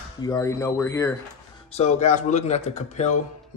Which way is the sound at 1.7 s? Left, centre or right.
Left.